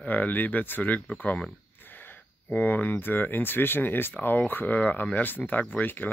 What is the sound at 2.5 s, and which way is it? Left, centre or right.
Speech, left.